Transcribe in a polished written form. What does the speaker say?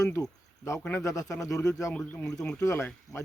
परंतु दवाखान्यात जात असताना दुर्दैवी त्या मुलीचा मृत्यू झाला आहे.